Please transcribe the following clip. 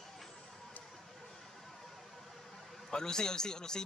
เอาลูซี่เอาลูซี่เอาลูซี่